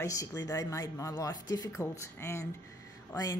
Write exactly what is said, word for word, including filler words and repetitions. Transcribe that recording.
Basically, they made my life difficult, and I